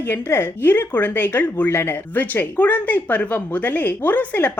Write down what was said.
என்ற இரு குழந்தைகள் உள்ளனர். விஜய் குழந்தை பருவம் முதலே ஒரு சில